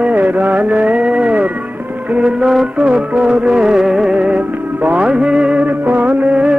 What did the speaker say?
আলোর তিলক পরে বাহির পানে।